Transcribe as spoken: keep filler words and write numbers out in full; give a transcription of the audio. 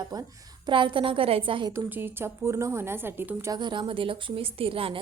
आपण प्रार्थना करायचं आहे तुमची इच्छा पूर्ण होण्यासाठी, तुमच्या घरामध्ये लक्ष्मी स्थिर राहण्यासाठी.